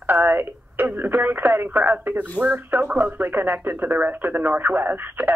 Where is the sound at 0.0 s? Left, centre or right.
Right.